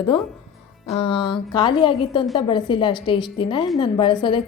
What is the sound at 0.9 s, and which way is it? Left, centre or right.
A woman's voice, centre.